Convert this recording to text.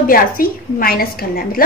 Minus करना है, मतलब।